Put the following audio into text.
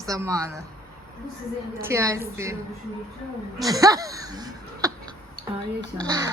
Zamanı. TLC. Hayır.